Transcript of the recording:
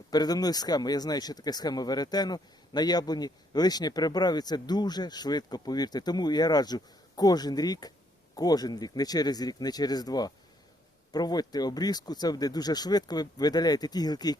Передо мною схема, я знаю, що таке схема веретено на яблуні. Лишнє прибрав, і це дуже швидко, повірте. Тому я раджу кожен рік, не через рік, не через два. Проводьте обрізку, це буде дуже швидко, ви видаляєте ті гілки,